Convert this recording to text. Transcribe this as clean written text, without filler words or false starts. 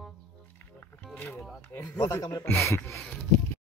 Bota a câmera pra lá.